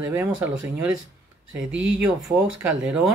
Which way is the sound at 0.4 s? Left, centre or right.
Centre.